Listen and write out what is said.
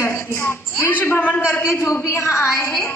करके, वेश भ्रमण करके जो भी यहाँ आए हैं।